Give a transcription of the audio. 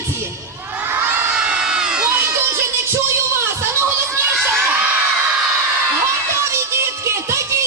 Ой, дуже не чую вас! Ану голосніше! Готові, дітки? Тоді.